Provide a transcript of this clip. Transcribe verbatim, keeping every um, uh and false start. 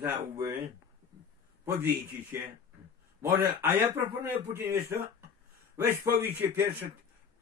Za łby, pobijcie się. Może, a ja proponuję Putin, wiesz co? Weź pobij się pierwsze.